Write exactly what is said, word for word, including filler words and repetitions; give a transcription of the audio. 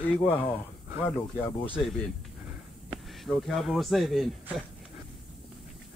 伊我吼，我落去也无细面，落去也无细面。